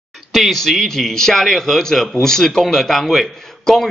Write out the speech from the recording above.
第11题，下列何者不是功的单位？公。